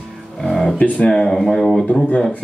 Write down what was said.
Песня моего друга.